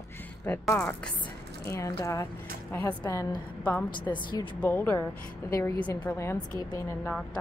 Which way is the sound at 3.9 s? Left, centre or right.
Left.